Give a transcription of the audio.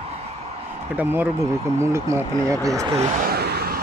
एउटा मरुभूमिको मुलुकमा पनि अब यस्तै।